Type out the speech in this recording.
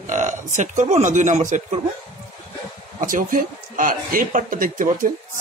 Set করবো না 2 number set করবো। আচ্ছা ওকে, আর এই পার্টটা দেখতে পাচ্ছেন।